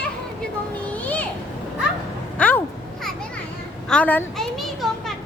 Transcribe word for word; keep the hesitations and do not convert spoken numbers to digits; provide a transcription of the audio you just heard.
อยู่ตรงนี้ เอ้า เอ้า หายไปไหนอ่ะ เอานั้น ไอ้มี่โกงกัด